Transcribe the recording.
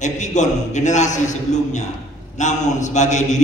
Epigon generasi sebelumnya, namun sebagai diri.